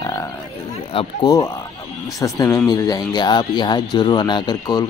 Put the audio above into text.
आपको सस्ते में मिल जाएंगे। आप यहाँ ज़रूर आना, अगर कॉल।